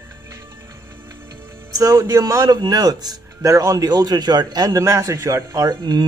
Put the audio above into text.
So the amount of notes that are on the Ultra chart and the Master chart are